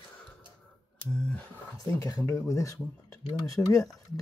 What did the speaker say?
I think I can do it with this one, to be honest with you. I think